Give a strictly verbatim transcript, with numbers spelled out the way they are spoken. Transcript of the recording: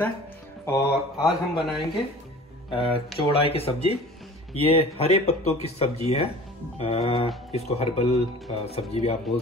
और आज हम बनाएंगे चौड़ाई की सब्जी। ये हरे पत्तों की सब्जी है, इसको हर्बल सब्जी भी आप बोल।